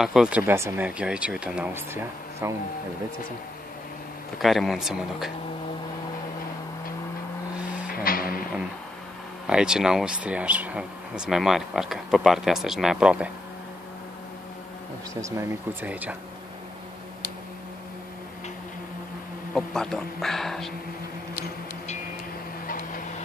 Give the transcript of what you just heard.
Acolo trebuia să merg eu aici, uite, în Austria sau în Elveția sau... Pe care munți să mă duc? Aici în Austria, sunt mai mari, parcă, pe partea asta și mai aproape. Ăștia sunt mai micuți aici. Oh, pardon.